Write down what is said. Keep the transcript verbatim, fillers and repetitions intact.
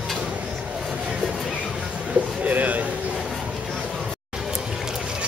Yeah.